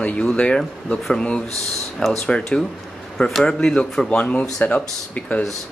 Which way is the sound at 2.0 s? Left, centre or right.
Left.